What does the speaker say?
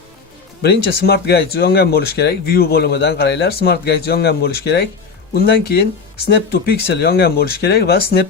Birinchi Smart Guides yongan bo'lishi kerak. View bo'limidan qaranglar, Smart Guides yongan bo'lishi kerak. Undan keyin Snap to Pixel yongan bo'lishi kerak va Snap.